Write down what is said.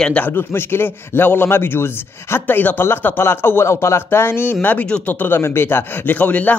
عند حدوث مشكلة؟ لا والله ما بيجوز، حتى إذا طلقت طلاق أول أو طلاق ثاني ما بيجوز تطردها من بيتها، لقول الله.